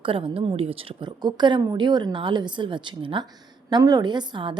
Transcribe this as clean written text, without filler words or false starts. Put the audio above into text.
குக்கரை வந்து மூடி வச்சுட்டு போகிறோம். குக்கரை மூடி ஒரு 4 விசில் வச்சிங்கன்னா நம்மளுடைய சாதம்.